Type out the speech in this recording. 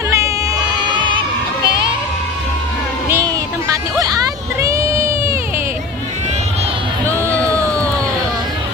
Snack. Oke. Nih tempatnya. Wih, antri. Tuh.